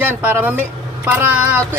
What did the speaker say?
Yan, para to